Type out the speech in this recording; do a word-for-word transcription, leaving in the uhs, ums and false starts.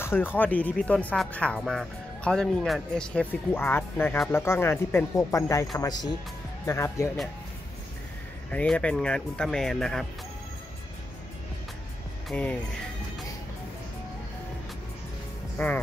คือข้อดีที่พี่ต้นทราบข่าวมา เขาจะมีงาน เอช เอฟ Figuarts นะครับ แล้วก็งานที่เป็นพวกบันไดคามาชินะครับ เยอะเนี่ย อันนี้จะเป็นงานอุลตร้าแมนนะครับ นี่ อ่า